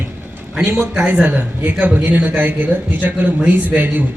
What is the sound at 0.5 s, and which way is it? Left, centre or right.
Speech, centre.